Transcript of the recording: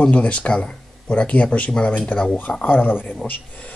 Fondo de escala, por aquí aproximadamente la aguja, ahora lo veremos.